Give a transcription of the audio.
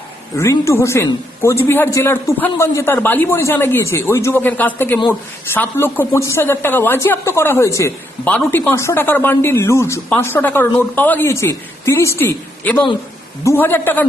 রিন্টু হোসেন। কোচবিহার জেলার তুফানগঞ্জে তার বাড়ি বলে জানা গিয়েছে। ওই যুবকের কাছ থেকে মোট 7,25,000 টাকা বাজেয়াপ্ত করা হয়েছে। 12টি 500 টাকার বান্ডিল লুজ 500 টাকার নোট পাওয়া গিয়েছে 30টি এবং 2000 টাকার।